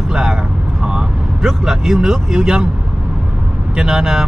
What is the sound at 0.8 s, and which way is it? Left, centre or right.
Speech, centre.